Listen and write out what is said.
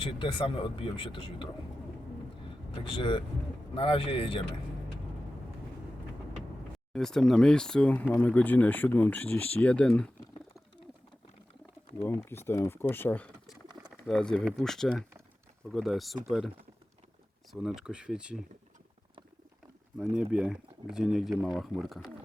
Czy te same odbiją się też jutro. Także na razie jedziemy. Jestem na miejscu, mamy godzinę 7:31. Gołąbki stoją w koszach. Zaraz je wypuszczę. Pogoda jest super. Słoneczko świeci. Na niebie gdzieniegdzie mała chmurka.